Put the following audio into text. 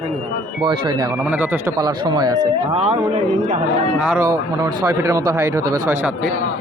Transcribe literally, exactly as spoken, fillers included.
বয়স হয়নি এখনো, মানে যথেষ্ট পালার সময় আছে। আর মনে হয় আরও মোটামুটি ছয় ফিটের মতো হাইট হতে হবে, ছয় সাত ফিট।